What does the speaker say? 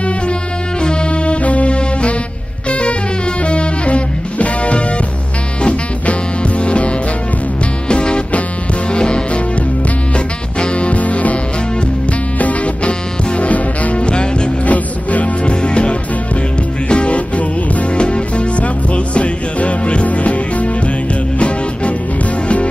Right across the country, I can hear the people call. Some folks say got everything, and I got nothing at all.